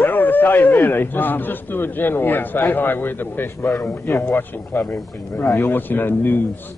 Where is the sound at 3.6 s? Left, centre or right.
Left.